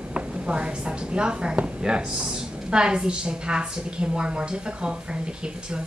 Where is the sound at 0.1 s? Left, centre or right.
Centre.